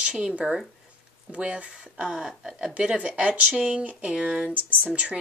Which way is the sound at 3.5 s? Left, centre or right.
Centre.